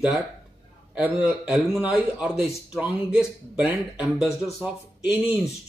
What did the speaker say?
That alumni are the strongest brand ambassadors of any institution.